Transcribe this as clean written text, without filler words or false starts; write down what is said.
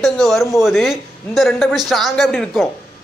இங்கே வரும்போது இந்த ரெண்டு அப்படி ஸ்ட்ராங்காக இப்படி இருக்கும்.